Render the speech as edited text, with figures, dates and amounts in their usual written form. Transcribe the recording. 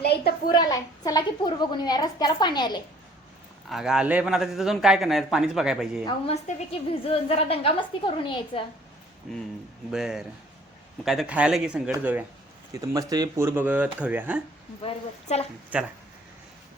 लय इथं पूर आलाय, चला की पूर बघून येऊया, रस्त्याला पाणी आले. अगं आलंय, पण आता तिथं जाऊन काय करणार? पाणीच बघायला पाहिजे. अहो, मस्तपैकी भिजून जरा दंगा मस्ती करून यायचं. बरं, मग काय तर खायला की संकट जाऊया तिथं, मस्त पूर बघत खाऊया. हां. बर बर, चला. चला.